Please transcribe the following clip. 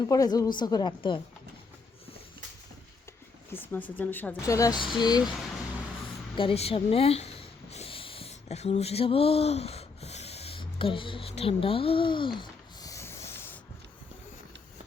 পরে যে উঁচু করে রাখতে হয়। ক্রিসমাসের জন্য সাজা। চলে আসছি গাড়ির সামনে, এখন উঠে যাব। গাড়ি ঠান্ডা।